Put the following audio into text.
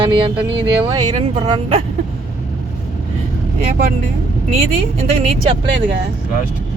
అని అంట, నీదేమో ఐరన్ బుర్ర అంట. ఏ పండు నీది? ఇంతకు నీది చెప్పలేదుగా. లాస్ట్.